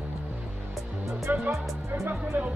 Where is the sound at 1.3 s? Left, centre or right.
Right.